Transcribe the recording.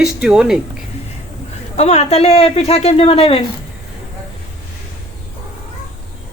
মিষ্টি অনেক। ও মা, তাহলে পিঠা কেমনে বানাইবেন?